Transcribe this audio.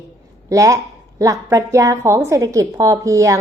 และหลักปรัชญาของเศรษฐกิจพอเพียง